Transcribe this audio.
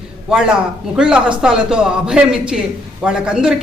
వాళ్ళ ముకుళ్ళ హస్తాలతో అభయమిచ్చి వాళ్ళకందరికీ.